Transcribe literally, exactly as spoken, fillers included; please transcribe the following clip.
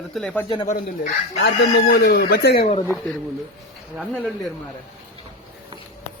ತುಲೆ ಪಜ್ಜನ ಬರೊಂದಿಲ್ಲ. ಆರ್ದೊಂದು ಮೂಲು ಬಚ್ಚಗೆ ಬರೋದಿತ್ತೇರು ಮೂಲು ಅನ್ನೆಲ್ಲ ಉಳ್ಳೇರು ಮಾರ.